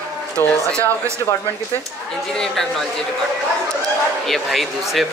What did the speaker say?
तो अच्छा, आप किस डिपार्टमेंट के थे? Engineering technology department. ये भाई दूसरे।